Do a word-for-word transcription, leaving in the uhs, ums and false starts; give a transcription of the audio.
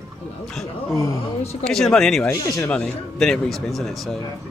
Gets you the money anyway. Gets you the money. Then it respins, isn't it? So.